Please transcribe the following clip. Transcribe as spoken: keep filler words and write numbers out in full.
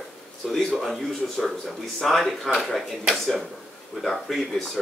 So these were unusual circumstances. We signed a contract in December with our previous.